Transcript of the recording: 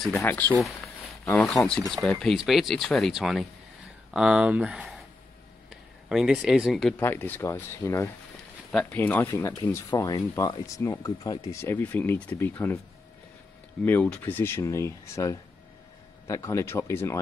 See the hacksaw. I can't see the spare piece, but it's fairly tiny. I mean, this isn't good practice, guys. You know, that pin, I think that pin's fine, but it's not good practice. Everything needs to be kind of milled positionally, so that kind of chop isn't